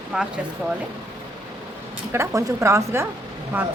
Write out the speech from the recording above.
Mark చేసుకోవాలి. ఇక్కడ కొంచెం క్రాస్గా మార్క్.